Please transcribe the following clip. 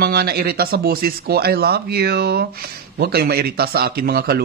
Mga nairita sa boses ko, I love you. Huwag kayong mairita sa akin, mga.